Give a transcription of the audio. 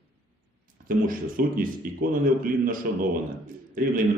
Тому що сутність ікони неуклінно шанована, рівно.